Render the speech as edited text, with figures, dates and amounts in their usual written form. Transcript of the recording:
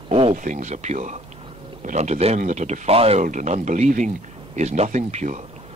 all things are pure. But unto them that are defiled and unbelieving is nothing pure.